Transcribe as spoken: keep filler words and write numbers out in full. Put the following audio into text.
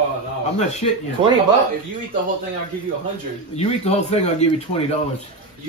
I'm not shitting you. Twenty bucks. If you eat the whole thing, I'll give you a hundred. You eat the whole thing, I'll give you twenty dollars.